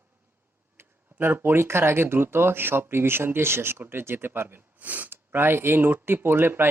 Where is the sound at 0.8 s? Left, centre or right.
Right.